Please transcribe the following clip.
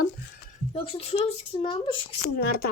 Yoksa şu kısımdan mı şu kısımlardan?